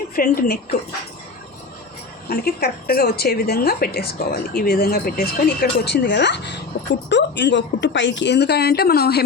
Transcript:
Front neck మనకి కరెక్ట్గా వచ్చే విధంగా పెట్టేసుకోవాలి. ఈ విధంగా పెట్టేసుకొని ఇక్కడికి వచ్చింది కదా, ఒక కుట్టు ఇంకో కుట్టు పైకి, ఎందుకంటే మనం.